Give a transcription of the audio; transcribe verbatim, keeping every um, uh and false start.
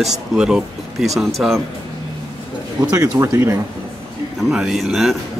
This little piece on top. Looks like it's worth eating. I'm not eating that.